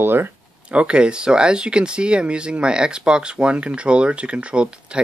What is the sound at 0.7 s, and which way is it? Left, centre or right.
Speech, right.